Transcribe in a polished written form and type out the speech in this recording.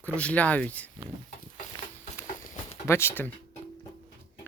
Кружляють. Бачите?